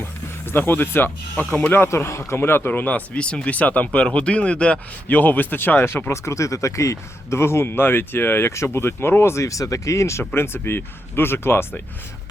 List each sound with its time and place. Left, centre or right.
0.0 s speech: left
1.7 s speech: left